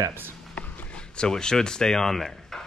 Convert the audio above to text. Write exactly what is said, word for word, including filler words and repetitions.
So it should stay on there.